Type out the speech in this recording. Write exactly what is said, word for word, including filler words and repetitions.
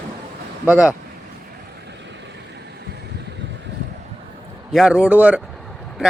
बघा, या रोडवर.